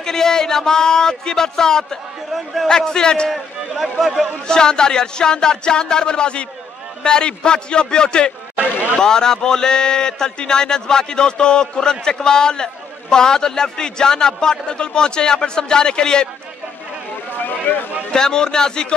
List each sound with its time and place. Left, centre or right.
0.0 s speech: centre
2.3 s a man's voice: centre
2.7 s speech: centre
3.3 s speech: centre
4.5 s speech: centre
17.4 s a sound: left
18.1 s speech: centre